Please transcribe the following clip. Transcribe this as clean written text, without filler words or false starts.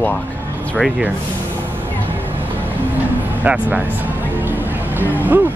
Walk. It's right here. That's nice. Woo.